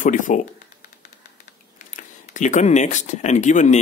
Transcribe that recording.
44. Click on Next and give a name.